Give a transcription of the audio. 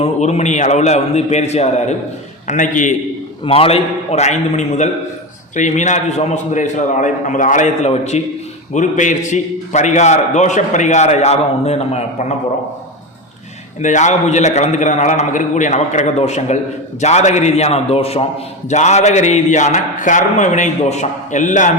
1 மணி அளவில் வந்து பயிற்சி ஆகிறாரு. அன்னைக்கு மாலை ஒரு 5 மணி முதல் ஸ்ரீ மீனாட்சி சோமசுந்தரேஸ்வரர் ஆலயம் நமது ஆலயத்தில் வச்சு குரு பெயர்ச்சி பரிகார தோஷ பரிகார யாகம் ஒன்று நம்ம பண்ண போகிறோம். இந்த யாக பூஜையில் கலந்துக்கிறதுனால நமக்கு இருக்கக்கூடிய நவக்கிரக தோஷங்கள், ஜாதக ரீதியான தோஷம், ஜாதக ரீதியான கர்ம வினை தோஷம் எல்லாமே.